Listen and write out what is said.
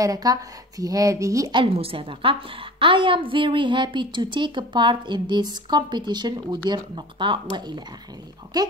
في هذه المسابقة. I am very happy to take part in this competition، ودير نقطة وإلى آخره. Okay.